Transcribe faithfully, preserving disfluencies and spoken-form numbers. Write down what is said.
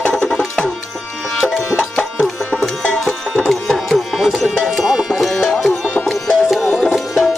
मुर्शिद सवाल कर रहियो आहे।